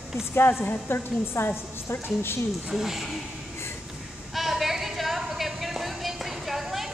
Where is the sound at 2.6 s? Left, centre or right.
Centre.